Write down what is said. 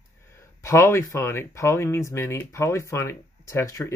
Polyphonic, poly means many, polyphonic texture